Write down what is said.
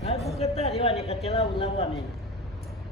Hai bucătar, Ioane, că te laud la oameni.